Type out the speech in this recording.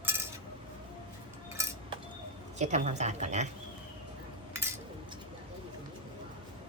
เช็ดทำความสะอาดก่อนนะ